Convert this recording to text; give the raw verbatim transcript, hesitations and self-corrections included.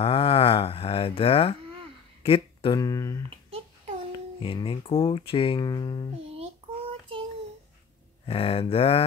Ah, hada kitun. Kitun. Ini kucing. Ini kucing. Hada.